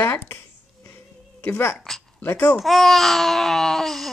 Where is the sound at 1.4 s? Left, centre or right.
Left.